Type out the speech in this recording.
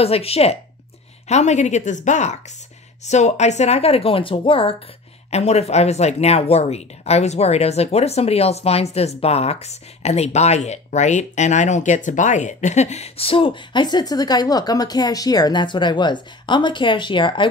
Was like, shit, how am I going to get this box? So I said, I got to go into work. And what if I was like now worried? I was worried. I was like, what if somebody else finds this box and they buy it, right? And I don't get to buy it. So I said to the guy, look, I'm a cashier. And that's what I was. I'm a cashier. I